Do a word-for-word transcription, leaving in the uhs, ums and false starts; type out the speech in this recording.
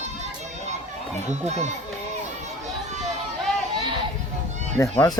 공공공공. 네, 완성.